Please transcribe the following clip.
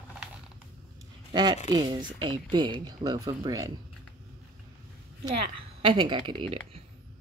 That is a big loaf of bread. Yeah. I think I could eat it.